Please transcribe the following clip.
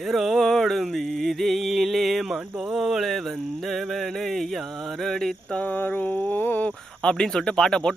Road மீதியிலே மான் போல வந்தவனை யாரடித்தாரோ அப்படின்னு சொல்லிட்டு பாட்டை போட்டு.